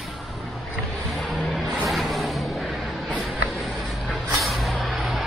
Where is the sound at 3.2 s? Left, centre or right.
Centre.